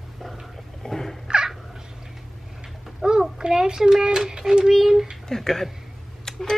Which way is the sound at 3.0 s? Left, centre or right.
Right.